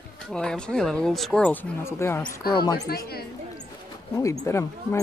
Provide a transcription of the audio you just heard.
Well, they have little squirrels, and that's what they are, squirrel monkeys. Oh, he bit him.